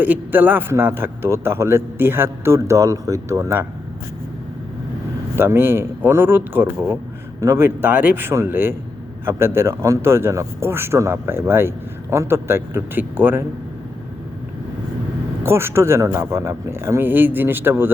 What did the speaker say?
ইখতিলাফ না থাকতো তাহলে 73 দল হইতো না। তো আমি অনুরোধ করব, নবীর তারিফ শুনলে আপনাদের অন্তর যেন কষ্ট না পায়। ভাই, অন্তরটা একটু ঠিক করেন, কষ্ট যেন না পান আপনি। আমি এই জিনিসটা বোঝা।